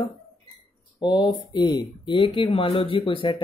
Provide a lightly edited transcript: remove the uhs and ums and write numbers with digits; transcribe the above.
Of A, एक एक मान लो जी कोई सेट।